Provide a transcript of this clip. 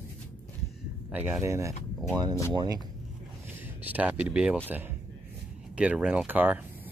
I got in at 1 in the morning. Just happy to be able to get a rental car.